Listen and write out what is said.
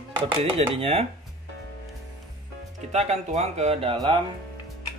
Seperti ini jadinya. Kita akan tuang ke dalam.